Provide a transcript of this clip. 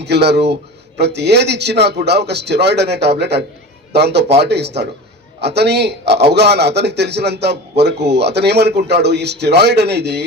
Keller ప్రతి ఏది ఇచ్చినా కూడా ఒక స్టెరాయిడ్ అనే టాబ్లెట్ దాంతో పాటు ఇస్తాడు. అతని అవగాహన, అతనికి తెలిసినంత వరకు అతను ఏమనుకుంటాడు, ఈ స్టెరాయిడ్ అనేది.